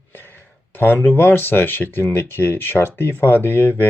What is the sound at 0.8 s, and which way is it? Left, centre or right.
Speech, left.